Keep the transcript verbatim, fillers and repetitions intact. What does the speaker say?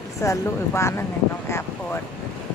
សើលក់អីវ៉ាន់ហ្នឹងក្នុង airport។